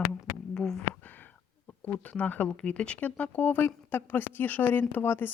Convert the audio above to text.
Був кут нахилу квіточки однаковий, так простіше орієнтуватися.